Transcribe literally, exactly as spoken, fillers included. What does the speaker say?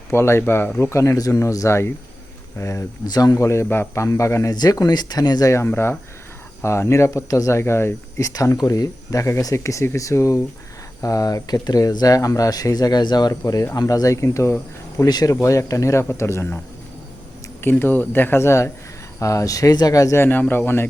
পলাই বা রোকানের জন্য যাই, জঙ্গলে বা পাম বাগানে যে কোনো স্থানে যাই আমরা নিরাপত্তা জায়গায় স্থান করি। দেখা গেছে কিছু কিছু ক্ষেত্রে যায় আমরা সেই জায়গায় যাওয়ার পরে আমরা যাই কিন্তু পুলিশের ভয়ে একটা নিরাপত্তার জন্য, কিন্তু দেখা যায় সেই জায়গায় যায় না আমরা অনেক।